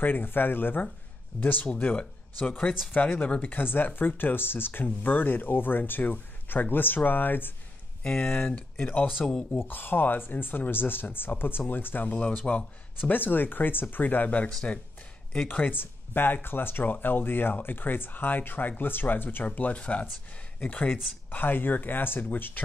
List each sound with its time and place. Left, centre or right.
0.0 s speech: left
2.9 s speech: left
3.4 s speech: left
8.3 s speech: left
9.2 s speech: centre
9.6 s speech: left
21.3 s speech: left